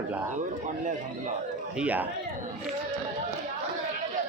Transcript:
ఎవరు కొనలే సంతలో. అయ్యా.